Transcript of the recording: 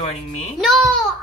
Joining me. No!